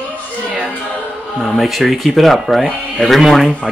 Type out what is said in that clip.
Yeah. Now make sure you keep it up, right? Every morning, like